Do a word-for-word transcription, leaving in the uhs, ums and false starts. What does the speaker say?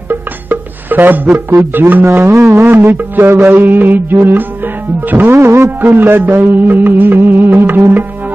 सब कुछ नाल चवई जुल झोंक लड़ाई जुल।